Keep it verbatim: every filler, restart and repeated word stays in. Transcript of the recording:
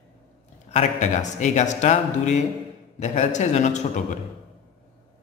আরেকটা গাছ, এই গাছটা দূরে দেখা যাচ্ছে যেন ছোট করে।